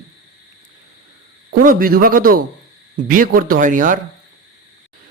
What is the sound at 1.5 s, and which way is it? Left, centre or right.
A man's voice, right.